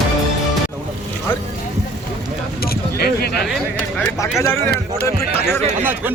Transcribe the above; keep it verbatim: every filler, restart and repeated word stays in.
పక్క.